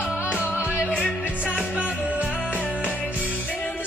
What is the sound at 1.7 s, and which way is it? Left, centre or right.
Music, right.